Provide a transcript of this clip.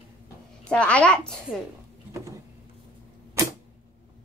So I got two.